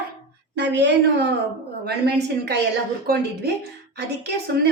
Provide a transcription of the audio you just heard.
ನಾವೇನು ಒಣಮೆಣ್ಸಿನ್ಕಾಯಿ ಎಲ್ಲ ಹುರ್ಕೊಂಡಿದ್ವಿ, ಅದಕ್ಕೆ ಸುಮ್ಮನೆ.